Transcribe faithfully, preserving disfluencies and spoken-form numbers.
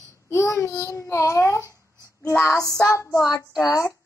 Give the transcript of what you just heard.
You mean a glass of water?